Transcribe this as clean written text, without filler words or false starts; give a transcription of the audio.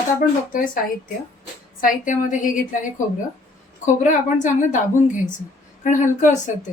आता आपण बघतोय साहित्य. साहित्यामध्ये हे घेतलं आहे खोबरं. खोबरं आपण चांगलं दाबून घ्यायचं, कारण हलकं असतं ते.